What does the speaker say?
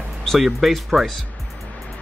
So your base price.